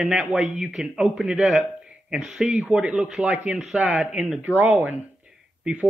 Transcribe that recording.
And that way you can open it up and see what it looks like inside in the drawing before.